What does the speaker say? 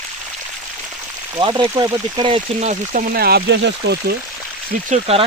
Water ఎక్కువ అయిపోతే ఇక్కడే చిన్న సిస్టమ్ ఉన్నాయి, ఆఫ్ చేసేసుకోవచ్చు. Switch current.